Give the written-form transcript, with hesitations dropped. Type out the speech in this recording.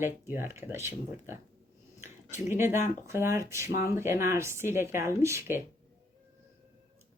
Diyor arkadaşım burada. Çünkü neden? O kadar pişmanlık enerjisiyle gelmiş ki.